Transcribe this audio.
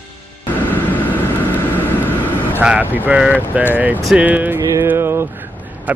Happy birthday to you.